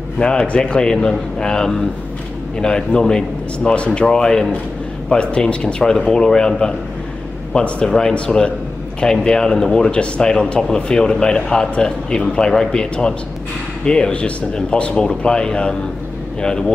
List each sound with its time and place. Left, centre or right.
0.2 s speech: centre